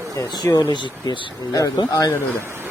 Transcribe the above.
Evet, jeolojik bir yapı. Evet, aynen öyle.